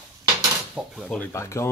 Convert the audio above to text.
Pop pulley back on.